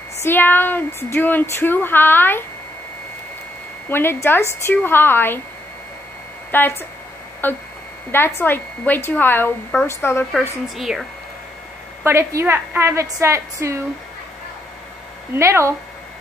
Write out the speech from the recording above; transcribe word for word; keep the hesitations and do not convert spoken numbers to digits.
See how it's doing too high? When it does too high, that's a, that's like way too high. It'll burst the other person's ear. But if you ha- have it set to middle,